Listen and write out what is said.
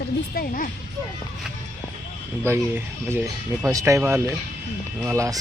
तर दिसतंय ना. बाई, म्हणजे मी फर्स्ट टाइम आलो, मला.